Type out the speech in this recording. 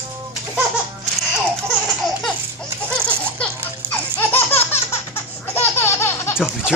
Don't.